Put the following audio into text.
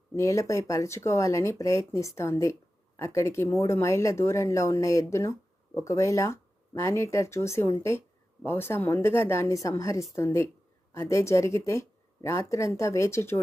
నేలపై పరుచుకోవాలని ప్రయత్నిస్తోంది. అక్కడికి 3 మైళ్ళ దూరంలో ఉన్న ఎద్దును ఒకవేళ మానీటర్ చూసి ఉంటే బహుశా ముందుగా దాన్ని సంహరిస్తుంది. అదే జరిగితే రాత్రంతా వేచి.